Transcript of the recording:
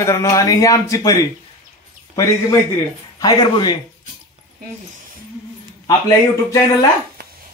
मित्रांनो, आणि ही आमची परी, परीची मैत्रीण. हाय कर पूर्वी आपल्या युट्यूब चॅनलला.